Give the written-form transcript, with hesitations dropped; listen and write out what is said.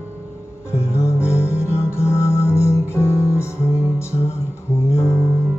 흘러내려가는 그 상자 보면.